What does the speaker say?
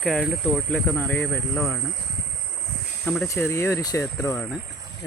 ആയതുകൊണ്ട് തോട്ടിലൊക്കെ നിറയെ വെള്ളമാണ്. നമ്മുടെ ചെറിയൊരു ക്ഷേത്രമാണ്.